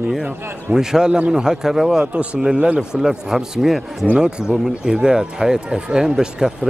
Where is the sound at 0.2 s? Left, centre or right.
Centre.